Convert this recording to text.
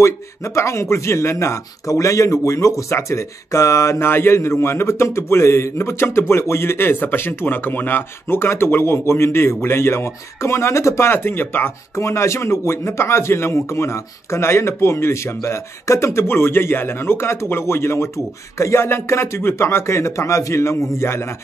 Oi, ni paɣa ŋun kuli viɛlila naa, ka wulan yɛli ni oi, ni o ku saɣi ti li. Ka naa yɛli ni di ŋɔ ni bi tim ti boli, ni bi chaŋ ti boli o yili sapashin toona Kamo Naa ni o kana ti woligi o mini dee wulan yɛla ŋɔ. Kamo Naa ni ti paana ti nya paɣa, Kamo Naa ʒimi ni oi, ni paɣa maa viɛlila ŋun Kamo Naa, ka naa yɛli ni pa o mi li shɛm bala. Ka tim ti boli o ya Yaalana ni o kana ti woligi o yɛla ŋɔ ti o. Ka Yaalan kana ti yuli paɣa maa ka yɛli ni paɣa maa viɛlila ŋun Yaalana.